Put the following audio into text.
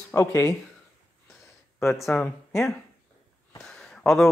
Okay. But, yeah. Although